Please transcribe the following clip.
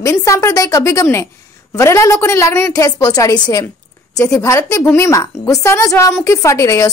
બિનસાંપ્રદાયિક અભિગમને વરેલા લોકોની લાગણીને ઠેસ પહોંચાડી છે, જેથી ભારતની ભૂમિમાં ગુસ્સાનો જ્વાળામુખી ફાટી રહ્યો.